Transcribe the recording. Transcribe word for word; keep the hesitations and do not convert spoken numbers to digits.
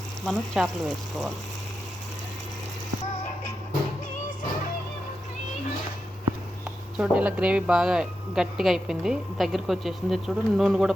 మనం చేపలు వేసుకోవాలి. చూడండి, ఇలా గ్రేవీ బాగా గట్టిగా అయిపోయింది, దగ్గరికి వచ్చేసింది. చూడు, నూనె కూడా.